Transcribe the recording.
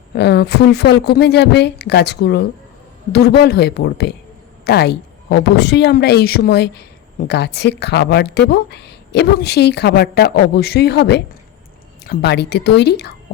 ফুল ফল কমে যাবে, গাছগুলো দুর্বল হয়ে পড়বে। তাই অবশ্যই আমরা এই সময় গাছে খাবার দেব এবং সেই খাবারটা অবশ্যই হবে বাড়িতে তৈরি।